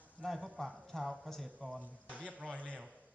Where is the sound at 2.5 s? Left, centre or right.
Left.